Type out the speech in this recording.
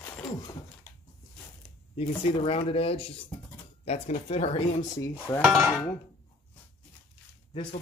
Ooh. You can see the rounded edge. That's going to fit our AMC, so that's cool. This will